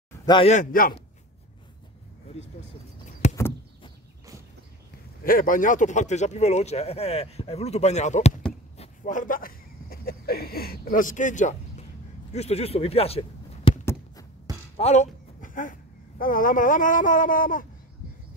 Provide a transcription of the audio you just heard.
Dai, andiamo. Ho risposto. Bagnato parte già più veloce. Hai voluto bagnato? Guarda. Una scheggia. Giusto, giusto, mi piace. Palo. Lama, lama, lama, lama, lama, lama.